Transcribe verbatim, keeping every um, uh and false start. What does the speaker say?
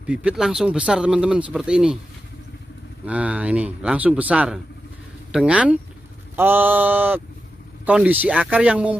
Bibit langsung besar teman-teman seperti ini. Nah, ini langsung besar dengan eh, kondisi akar yang